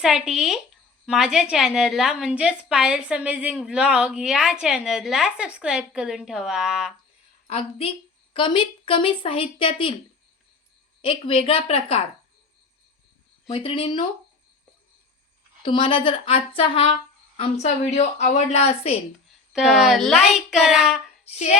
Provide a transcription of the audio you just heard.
साठी माझ्या चॅनलला म्हणजेच पायल्स अमेझिंग व्लॉग या चॅनलला सबस्क्राईब करून ठेवा. अगदी कमीत कमी साहित्यातील एक वेगळा प्रकार. मैत्रिणींनो, तुम्हाला जर आजचा हा आमचा व्हिडिओ आवडला असेल तर लाईक करा, शेअर.